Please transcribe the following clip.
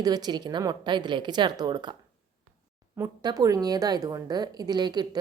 ഇത് വെച്ചിരിക്കുന്ന മുട്ട ഇതിലേക്ക് ചേർത്ത് കൊടുക്കാം. മുട്ട പുഴുങ്ങിയതായതുകൊണ്ട് ഇതിലേക്കിട്ട്